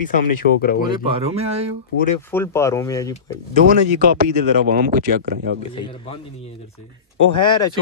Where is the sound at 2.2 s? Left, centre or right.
Centre.